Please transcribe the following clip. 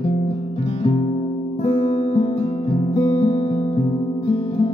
(no speech)